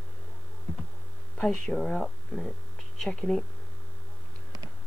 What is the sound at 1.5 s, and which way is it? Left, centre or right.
Speech, centre.